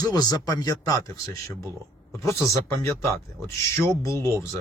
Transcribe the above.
Запам'ятати все, що було. От просто запам'ятати, от що було взагалі.